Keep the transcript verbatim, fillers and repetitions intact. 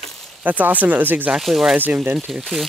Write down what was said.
That's awesome. It was exactly where I zoomed into, too.